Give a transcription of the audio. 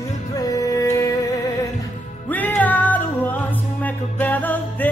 Children, we are the ones who make a better day.